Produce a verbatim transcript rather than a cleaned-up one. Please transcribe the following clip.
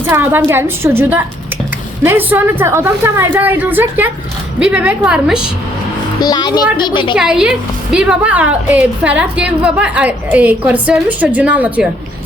Bir tane adam gelmiş, çocuğu da. Neyse, sonra ta- adam tam evden ayrılacakken bir bebek varmış. Bu arada bu Lanetli bebek. hikayeyi bir baba e, Ferhat diye bir baba e, karısı ölmüş, çocuğunu anlatıyor.